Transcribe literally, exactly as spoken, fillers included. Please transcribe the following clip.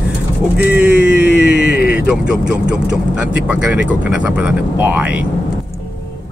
Okey, jom jom jom jom jom. Nanti Pak Karim rekod kena sampai sana. Bye.